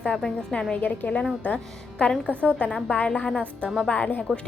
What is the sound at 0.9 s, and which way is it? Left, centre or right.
A woman's voice, left.